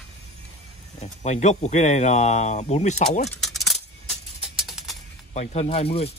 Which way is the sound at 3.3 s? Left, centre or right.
Centre.